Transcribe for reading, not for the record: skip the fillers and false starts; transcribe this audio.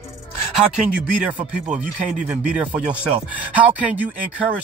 How can you be there for people if you can't even be there for yourself? How can you encourage